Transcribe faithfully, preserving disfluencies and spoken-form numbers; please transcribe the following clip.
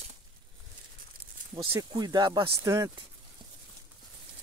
Você cuidar bastante.